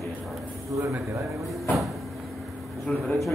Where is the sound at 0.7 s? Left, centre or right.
Right.